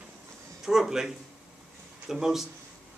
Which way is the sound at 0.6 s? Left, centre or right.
Centre.